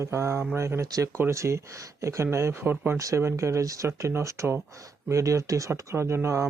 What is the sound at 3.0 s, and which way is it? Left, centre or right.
Speech, right.